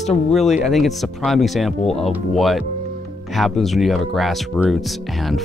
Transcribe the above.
I think it's a prime example of what happens when you have a grassroots and